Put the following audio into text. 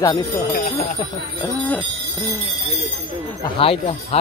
জানিছো। High.